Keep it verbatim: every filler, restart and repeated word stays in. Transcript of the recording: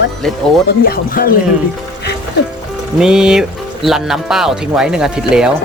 Red Oat ต้นยาวมากเลยดูดิ นี่รันน้ำเปล่าทิ้งไว้หนึ่งอาทิตย์แล้ว